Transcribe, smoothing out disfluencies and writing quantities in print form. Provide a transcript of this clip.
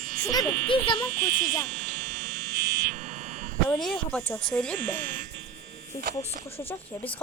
Şurada bittiği zaman koşacak. Ama niye kapatacak söyleyeyim mi? Çünkü Foxy koşacak ya biz.